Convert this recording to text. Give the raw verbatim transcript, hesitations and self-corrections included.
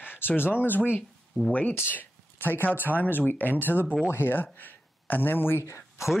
So as long as we wait, take our time as we enter the ball here, and then we push.